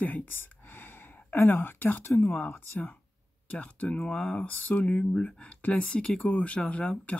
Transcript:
Terix. Alors, carte noire, tiens. Carte noire, soluble, classique éco-rechargeable, carte.